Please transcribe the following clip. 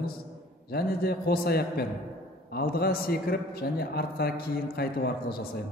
Және де қос аяқпен алдыға секіріп және артқа кейін қайту арқылы жасаймыз.